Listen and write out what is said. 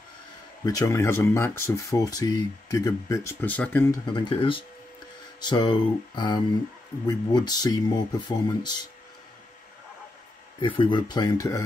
which only has a max of 40 gigabits per second, I think it is. So we would see more performance if we were playing